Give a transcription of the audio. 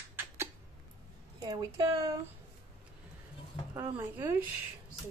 Here we go. Oh my gosh.